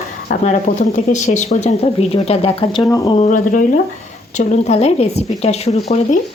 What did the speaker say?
আপনারা প্রথম থেকে শেষ পর্যন্ত ভিডিওটা দেখার জন্য অনুরোধ রইল। চলুন তাহলে রেসিপিটা শুরু করে দিই।